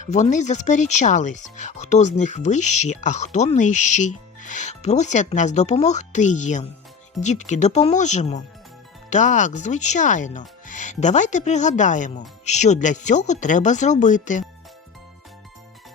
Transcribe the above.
Вони засперечались, хто з них вищий, а хто нижчий. Просять нас допомогти їм. Дітки, допоможемо? Так, звичайно. Давайте пригадаємо, що для цього треба зробити.